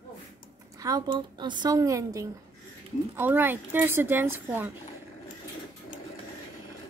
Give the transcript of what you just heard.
How about a song ending? Alright, there's a dance form.